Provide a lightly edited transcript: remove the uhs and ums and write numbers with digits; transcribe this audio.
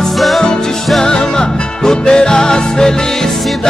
Te chama, tu terás felicidade.